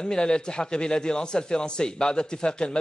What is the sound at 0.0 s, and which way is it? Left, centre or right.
A man's voice, left.